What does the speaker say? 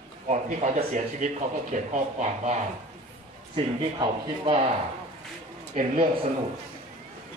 ก่อนที่เขาจะเสียชีวิตเขาก็เขียนข้อความว่า สิ่งที่เขาคิดว่า เป็นเรื่องสนุก